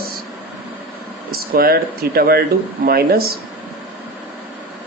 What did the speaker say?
Square theta by 2 minus.